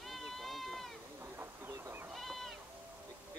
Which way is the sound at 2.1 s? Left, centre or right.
Centre.